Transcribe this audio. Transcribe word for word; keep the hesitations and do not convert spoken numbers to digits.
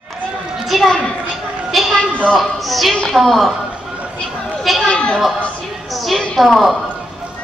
いちばんセカンド周東、セカンド周東。